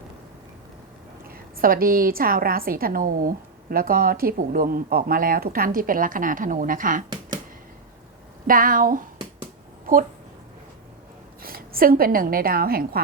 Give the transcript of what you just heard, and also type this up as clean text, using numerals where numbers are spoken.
สวัสดีชาวราศีธนู แล้วก็ที่ผูกดวงออกมาแล้วทุกท่านที่เป็นลัคนาธนูนะคะ ดาว พุธ ซึ่งเป็นหนึ่งในดาวแห่งความ